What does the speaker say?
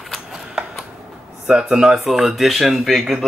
So that's a nice little addition, be a good